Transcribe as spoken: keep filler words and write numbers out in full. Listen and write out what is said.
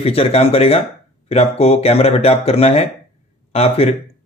Feature काम करेगा। फिर आपको कैमरा पे टैप करना है, आप फिर।